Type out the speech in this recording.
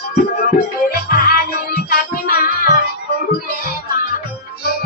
কালী কাকিমা।